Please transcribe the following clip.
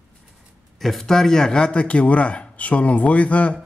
Εφτάρια, γάτα και ουρά, σ' όλον βόηθα.